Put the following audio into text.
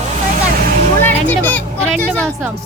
2 മാസം.